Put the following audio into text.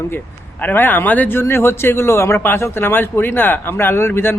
আরে ভাই, আমাদের জন্য হচ্ছে এগুলো। আমরা পাঁচ ওয়াক্ত নামাজ পড়ি না, আমরা আল্লাহর বিধান।